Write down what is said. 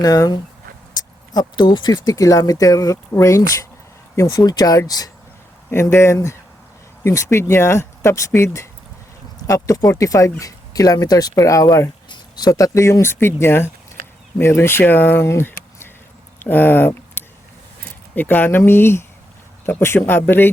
Ng up to 50 km range yung full charge, and then yung speed niya, top speed up to 45 kilometers per hour. So tatlo yung speed niya. Meron siyang economy, tapos yung average.